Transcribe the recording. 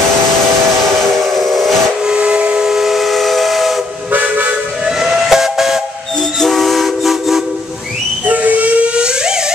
(no speech)